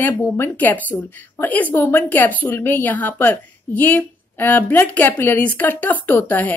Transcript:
हैं Bowman capsule, और इस बोमन कैप्सूल में यहाँ पर ये ब्लड कैपिलरीज का टफ्ट होता है।